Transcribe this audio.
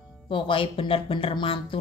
Pokoknya bener-bener mantul.